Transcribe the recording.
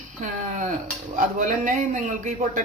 അതുപോലെ തന്നെ നിങ്ങൾക്ക് ഈ പൊട്ടറ്റോ